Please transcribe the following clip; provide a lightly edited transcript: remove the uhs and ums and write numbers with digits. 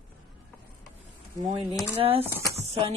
Muy lindas. Son